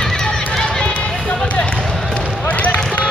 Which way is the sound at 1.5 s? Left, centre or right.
Left.